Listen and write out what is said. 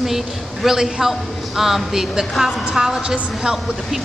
Me, really help the cosmetologists and help with the people.